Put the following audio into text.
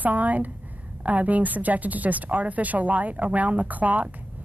Side, being subjected to just artificial light around the clock.